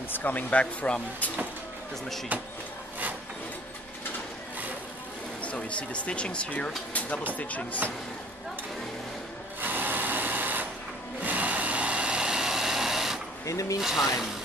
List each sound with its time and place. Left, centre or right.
0.1 s speech: left
5.4 s speech: left
9.6 s sewing machine: right
11.2 s tools: right; by 13.2 s centre
13.7 s speech: centre